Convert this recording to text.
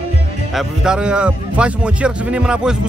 Dar facem un cerc și venim înapoi să.